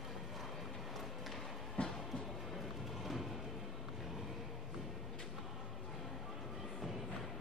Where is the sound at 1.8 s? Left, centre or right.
Left.